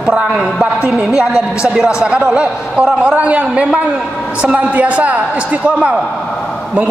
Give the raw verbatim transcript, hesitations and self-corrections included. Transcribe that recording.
Perang batin ini hanya bisa dirasakan oleh orang-orang yang memang senantiasa istiqomah.